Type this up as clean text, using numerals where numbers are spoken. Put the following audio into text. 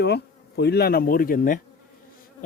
보일라나 모르겠네.